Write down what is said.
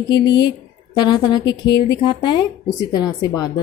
के लिए तरह तरह के खेल दिखाता है, उसी तरह से बादल।